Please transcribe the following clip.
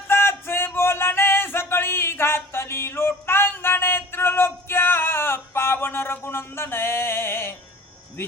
बोलणे सकळी घातली लोटांगणे त्रिलोक्य पावन रघुनंदने.